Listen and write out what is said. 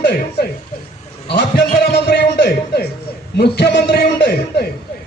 ആഭ്യന്തരമന്ത്രിയുണ്ട്, മുഖ്യമന്ത്രിയുണ്ട്.